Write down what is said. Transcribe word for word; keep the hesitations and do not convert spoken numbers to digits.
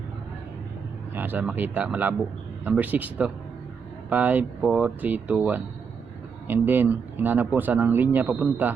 Yan, sa makita, malabo. Number six ito. five, four, three, two, one. And then, hinanap ko saan ang linya papunta.